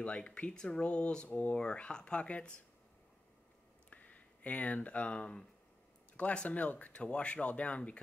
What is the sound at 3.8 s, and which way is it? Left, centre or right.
Speech, left.